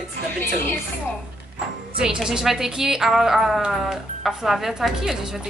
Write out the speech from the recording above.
Finíssimo. Gente, a gente vai ter que... A Flávia tá aqui, a gente vai ter